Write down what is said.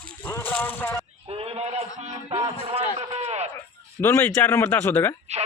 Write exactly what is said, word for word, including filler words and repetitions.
दोन म्हणजे चार नंबर तास होतं का?